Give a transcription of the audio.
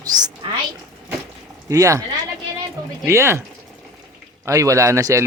Ay! Lia. Nalalagyan na yung tubig. Lia. Ay, wala na si.